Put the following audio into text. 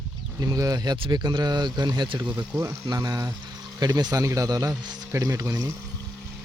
ನಿಮ್ಗೆ ಹೆಚ್ಚು ಬೇಕಂದ್ರೆ ಗನ್ ಹೆಚ್ಚು ಇಟ್ಕೋಬೇಕು. ನಾನು ಕಡಿಮೆ, ಸಣ್ಣ ಗಿಡ ಅದಾವಲ್ಲ, ಕಡಿಮೆ ಇಟ್ಕೊಂಡಿನಿ.